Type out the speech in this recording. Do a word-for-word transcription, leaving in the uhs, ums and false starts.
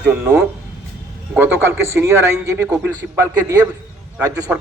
জন্য গতকালকে সিনিয়র আইনজীবী কপিল সিব্বালকে দিয়ে রাজ্য সরকার।